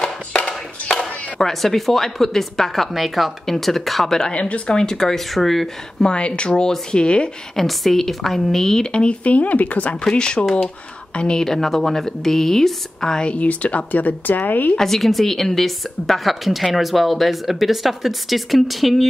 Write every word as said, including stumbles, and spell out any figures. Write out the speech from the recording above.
All right, so before I put this backup makeup into the cupboard, I am just going to go through my drawers here and see if I need anything, because I'm pretty sure I need another one of these. I used it up the other day. As you can see in this backup container as well, there's a bit of stuff that's discontinued.